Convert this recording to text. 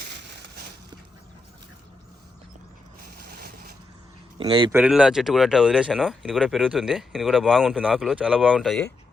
ఇంకా ఈ పెరిల్లా చెట్టు కూడా అట్లా వదిలేశాను, ఇది కూడా పెరుగుతుంది. ఇది కూడా బాగుంటుంది, ఆకులు చాలా బాగుంటాయి.